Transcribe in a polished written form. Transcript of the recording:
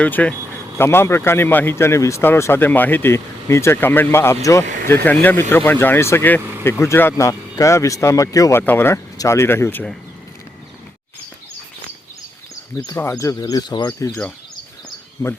છે. તમામ પ્રકારની માહિતી અને વિસ્તારો સાથે માહિતી નીચે કમેન્ટમાં આપજો, જેથી અન્ય મિત્રો પણ જાણી શકે કે ગુજરાતના કયા વિસ્તારમાં કેવું વાતાવરણ ચાલી રહ્યું છે. મિત્રો, આજે વહેલી સવારથી જ.